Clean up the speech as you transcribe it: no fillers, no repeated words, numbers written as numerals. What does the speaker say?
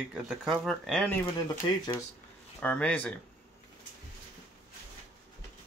The cover and even in the pages are amazing.